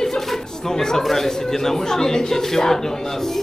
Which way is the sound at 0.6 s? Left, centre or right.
Centre.